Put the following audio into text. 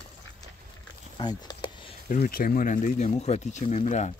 Ajde. Ručaj, moram da idem, uhvatit će me mrak.